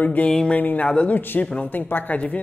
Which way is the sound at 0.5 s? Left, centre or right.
Left.